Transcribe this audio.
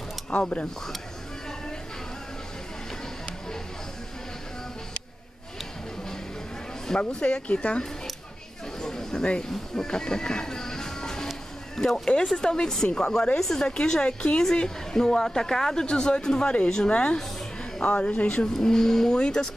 Ó o branco. Baguncei aqui, tá? Peraí, vou colocar pra cá. Então, esses estão 25. Agora, esses daqui já é 15 no atacado, 18 no varejo, né? Olha, gente, muitas